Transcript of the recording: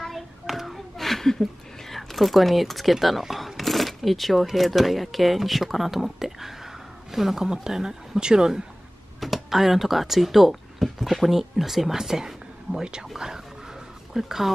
ここにつけたの。一応ヘアドライヤー系にしようかなと思って。でもなんかもったいない。もちろんアイロンとか熱いとここに乗せません。燃えちゃうから。これ。